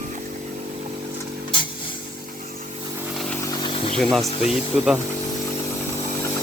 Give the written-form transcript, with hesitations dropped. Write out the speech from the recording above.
Жена стоїть туди.